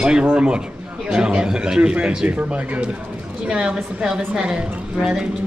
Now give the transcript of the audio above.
Thank you very much. You're welcome. Too Thank you, thank you. fancy for my good. Do you know Elvis the Pelvis had a brother?